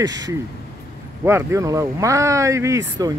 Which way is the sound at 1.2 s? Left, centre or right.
Centre.